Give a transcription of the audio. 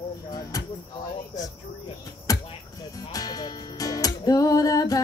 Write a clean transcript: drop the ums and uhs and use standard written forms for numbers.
Though the